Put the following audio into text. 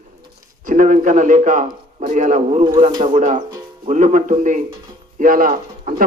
చిన్న వెంకన్న లేక మరి అలా ఊరు ఊరంతా కూడా గొల్లుమంటుంది. ఇవాళ అంత.